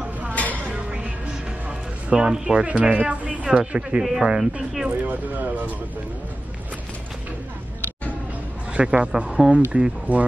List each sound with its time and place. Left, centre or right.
0.3 s a sound: left
0.7 s music: right
1.7 s a man's voice: centre
4.0 s speech: centre
5.0 s speech: right
8.7 s a man's voice: right